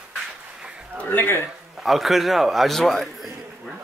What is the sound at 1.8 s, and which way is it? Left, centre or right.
Speech, centre.